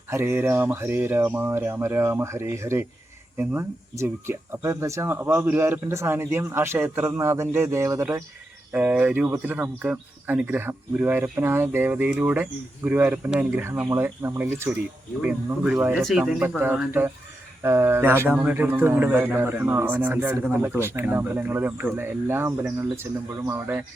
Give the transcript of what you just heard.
ഹരേ രാമ ഹരേ രാമ രാമ രാമ ഹരേ ഹരേ എന്ന് ജപിക്കുക. അപ്പോൾ എന്താ വെച്ചാൽ, അപ്പോൾ ആ ഗുരുവായൂരപ്പന്റെ സാന്നിധ്യം ആ ക്ഷേത്രനാഥന്റെ ദേവതയുടെ രൂപത്തിൽ നമുക്ക് അനുഗ്രഹം, ഗുരുവായൂരപ്പനായ ദേവതയിലൂടെ ഗുരുവായൂരപ്പന്റെ അനുഗ്രഹം നമ്മളിൽ ചൊരിയും. അപ്പോൾ എന്നും ഗുരുവായൂരെത്താൻ പറ്റാത്ത രാധാമ്മയുടെ അടുത്ത് ഇങ്ങോട്ട് വരാൻ പറയണം. സത്സംഗം അവനവന്റെ അടുത്തുള്ള കൃഷ്ണന്റെ നമുക്ക് വെക്കണം അമ്പലങ്ങളിലും എല്ലാ അമ്പലങ്ങളിലും ചെല്ലുമ്പോഴും അവിടെ.